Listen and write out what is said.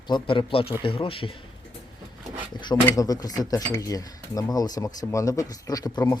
Переплачувати гроші, якщо можна використати те, що є. Намагалися максимально використати, трошки промахнулися.